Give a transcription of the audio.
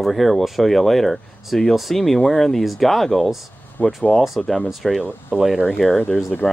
Over here, we'll show you later. So you'll see me wearing these goggles, which we'll also demonstrate later here. There's the ground.